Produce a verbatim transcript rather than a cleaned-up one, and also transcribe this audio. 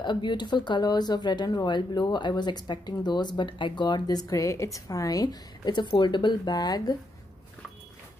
A beautiful colors of red and royal blue. I was expecting those, but I got this gray. It's fine. It's a foldable bag.